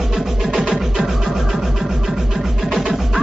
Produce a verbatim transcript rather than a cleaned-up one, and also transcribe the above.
(no speech)